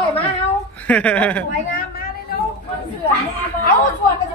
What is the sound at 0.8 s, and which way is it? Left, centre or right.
Speech, centre.